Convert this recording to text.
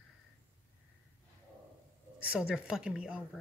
So they're fucking me over.